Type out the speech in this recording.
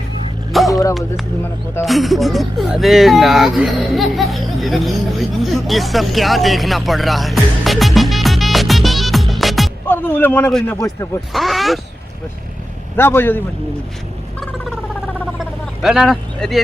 ওরা বলতেছে তোমার কথা বলো। আরে না গো, এরকম। ये सब क्या देखना पड़ रहा है? ওরা তো বলে মনে করিস না, বসতে বস বস বস, যা বস, যদি বস। না না, এদিকে।